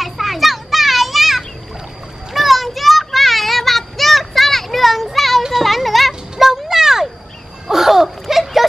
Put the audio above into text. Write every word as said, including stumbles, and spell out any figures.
Trọng tài nhá. Đường trước phải là vạch chứ, sao lại đường sau sao đánh được á? Đúng rồi. Ồ, thế cho.